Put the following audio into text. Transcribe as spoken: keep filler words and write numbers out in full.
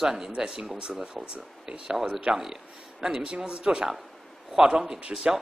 算您在新公司的投资。哎，小伙子仗义，那你们新公司做啥的？化妆品直销。